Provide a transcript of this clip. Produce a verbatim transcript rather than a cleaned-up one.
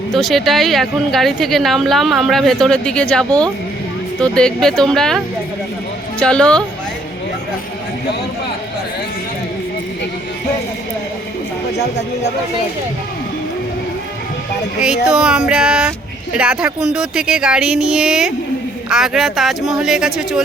তো সেটাই এখন গাড়ি থেকে নামলাম, আমরা ভেতরের দিকে যাব, তো দেখবে তোমরা, চলো। এই তো আমরা রাধাকুণ্ড থেকে গাড়ি নিয়ে আগ্রা তাজমহলের কাছে চলে।